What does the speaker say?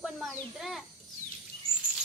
Open ಮಾಡಿದರೆ.